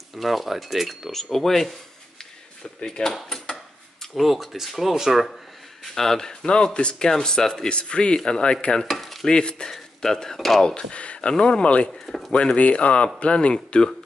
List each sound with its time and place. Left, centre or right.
0.1 s speech: centre
2.8 s speech: centre
3.3 s a sound: centre
4.1 s speech: centre
5.9 s speech: centre
8.8 s stir: centre
9.3 s speech: centre
11.9 s speech: centre
12.3 s speech: left